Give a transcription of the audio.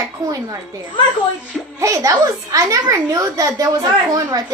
Coin right there. My coin. Hey, that was, I never knew that there was a coin right there.